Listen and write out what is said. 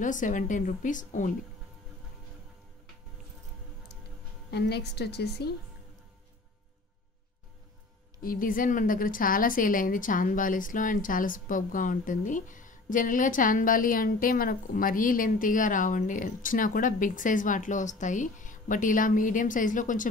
710 rupees only. And next వచ్చేసి ఈ design మన దగ్గర చాలా సేల్ అయింది చాంద్బాలీస్లో అండ్ చాలా సూపర్గా ఉంటుంది. జనరల్గా చాంద్బాలి అంటే మనకు మరీ లెంతీగా రావండి, వచ్చినా కూడా బిగ్ సైజ్ వాటిలో వస్తాయి. బట్ ఇలా మీడియం సైజ్లో కొంచెం.